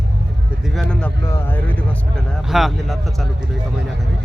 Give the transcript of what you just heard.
ते दिव्यानंद आपलं आयुर्वेदिक हॉस्पिटल आहे. आपण नांदेडला आत्ता चालू केलं एका महिन्याखाली.